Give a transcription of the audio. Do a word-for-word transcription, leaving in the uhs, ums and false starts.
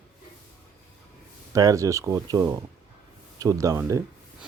తయారు చేసుకోవచ్చో చూద్దామండి.